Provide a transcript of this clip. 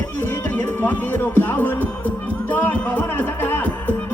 อีนี้จะเห็นของดีลูกสาวเพิ่น จ้อนของพระนาสักดา